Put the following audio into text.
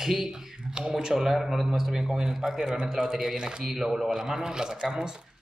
Aquí me pongo mucho a hablar, no les muestro bien cómo viene el empaque. Realmente la batería viene aquí, luego luego a la mano, la sacamos.